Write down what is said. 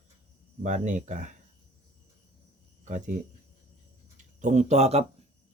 บาดนี้ก็ที่ ตรงต่อกับ